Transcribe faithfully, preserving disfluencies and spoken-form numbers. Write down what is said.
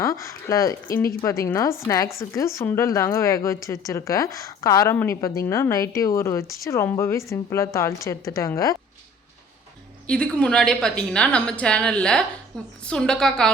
இன்றைக்கி பார்த்தீங்கன்னா ஸ்நாக்ஸுக்கு சுண்டல் தாங்க வேக வச்சு வச்சுருக்கேன். காராமணி பார்த்திங்கன்னா நைட்டே ஊற வச்சுட்டு ரொம்பவே சிம்பிளாக தாளித்து எடுத்துட்டாங்க. இதுக்கு முன்னாடியே பார்த்தீங்கன்னா நம்ம சேனலில் சுண்டக்காய்.